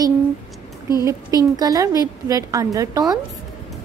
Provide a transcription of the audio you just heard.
Pink color with red undertones.